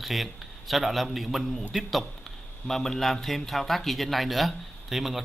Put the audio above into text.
Hiện. Sau đó là nếu mình muốn tiếp tục mà mình làm thêm thao tác gì trên này nữa thì mình có.